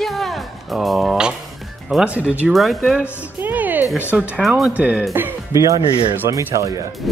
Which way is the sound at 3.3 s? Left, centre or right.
Right.